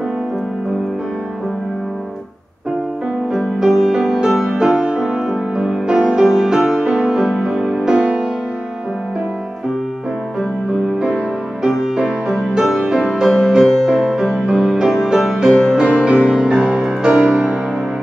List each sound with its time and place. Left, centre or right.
3.6 s music: centre
11.7 s music: centre
15.8 s music: right